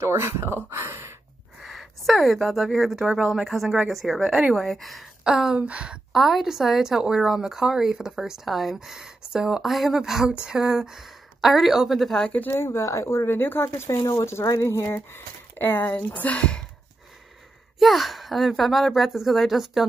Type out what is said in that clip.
Doorbell. Sorry about that if you heard the doorbell, my cousin Greg is here. But anyway, I decided to order on Mercari for the first time. So I am about to, I already opened the packaging, but I ordered a new Cocker Spaniel, which is right in here. And yeah, if I'm out of breath, it's because I just